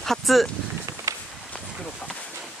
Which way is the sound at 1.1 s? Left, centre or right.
Right.